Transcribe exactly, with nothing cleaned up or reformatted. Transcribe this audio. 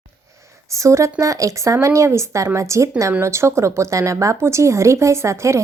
સુરતના એક સામાન્ય વિસ્તારમાં જીત નામનો છોકરો પોતાના બાપુજી હરિભાઈ સાથે.